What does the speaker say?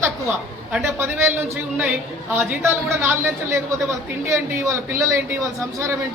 తక్కువ, అంటే 10,000 నుంచి ఉన్నాయి. ఆ జీతాలు కూడా 4 లక్షలు లేకపోతే వాళ్ళ తిండి ఏంటి, వాళ్ళ పిల్లలు ఏంటి, వాళ్ళ సంసారం ఏంటి?